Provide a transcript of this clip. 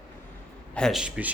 Hər bir.